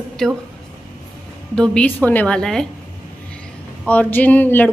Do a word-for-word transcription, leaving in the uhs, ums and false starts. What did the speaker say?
सकते हो दो बीस होने वाला है। और जिन लड़कों।